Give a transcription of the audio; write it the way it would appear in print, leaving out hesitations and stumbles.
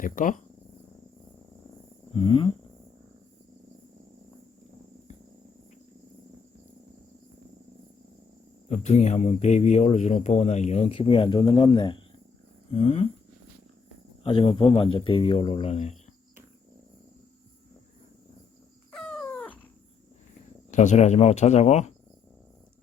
될까? 응? 읍둥이 한번 배 위에 올려주는 거 보고 나 영 기분이 안 좋는 것 같네. 응? 아줌마 보면 완전 배 위에 올라올라네. 잔소리 하지 말고 자자고.